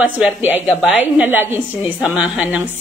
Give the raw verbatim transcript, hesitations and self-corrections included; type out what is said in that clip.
Paswerte ay gabay na laging sinisamahan ng